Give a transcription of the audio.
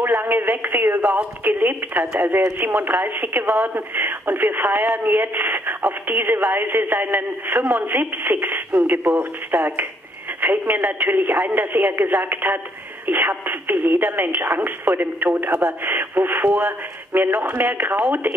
Lange weg, wie er überhaupt gelebt hat. Also er ist 37 geworden und wir feiern jetzt auf diese Weise seinen 75. Geburtstag. Fällt mir natürlich ein, dass er gesagt hat, ich habe wie jeder Mensch Angst vor dem Tod, aber wovor mir noch mehr graut,